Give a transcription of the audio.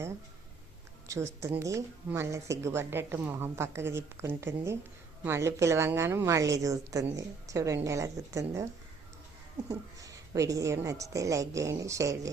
చూస్తుంది, మళ్ళీ సిగ్గుపడ్డట్టు మొహం పక్కకు తిప్పుకుంటుంది. మళ్ళీ పిలవంగానే మళ్ళీ చూస్తుంది. చూడండి ఎలా చూస్తుందో. వీడియో నచ్చితే లైక్ చేయండి, షేర్ చేయండి.